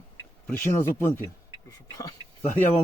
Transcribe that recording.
Причина зупинки. Прошу пана. Та я вам.